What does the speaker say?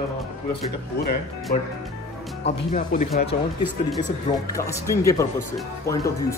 वहाँ पर पूरा सेटअप हो रहा है, बट अभी मैं आपको दिखाना चाहूँगा किस तरीके से ब्रॉडकास्टिंग के पर्पज से, point of view.